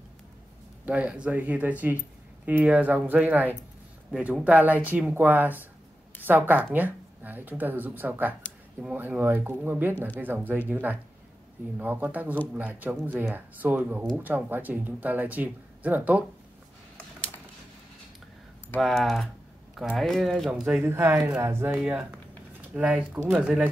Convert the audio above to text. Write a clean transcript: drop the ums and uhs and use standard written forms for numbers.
Đây, dây Hitachi. Thì dòng dây này để chúng ta livestream qua sao cạc nhé. Đấy, chúng ta sử dụng sao cạc thì mọi người cũng biết là cái dòng dây như thế này thì nó có tác dụng là chống rè, sôi và hú trong quá trình chúng ta livestream rất là tốt. Và cái dòng dây thứ hai là dây cũng là dây.